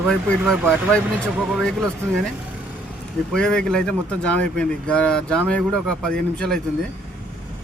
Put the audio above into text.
అటువైపు ఇటువైపు, అటువైపు నుంచి ఒక్కొక్క వెహికల్ వస్తుంది కానీ ఈ పోయే వెహికల్ అయితే మొత్తం జామ్ అయిపోయింది. జామ్ అయ్యి కూడా ఒక 15 నిమిషాలు అవుతుంది.